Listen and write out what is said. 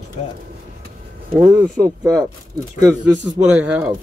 Fat. Why is it so fat? It's because this is what I have.